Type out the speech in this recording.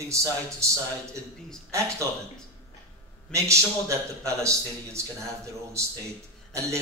Side to side in peace. Act on it. Make sure that the Palestinians can have their own state and live.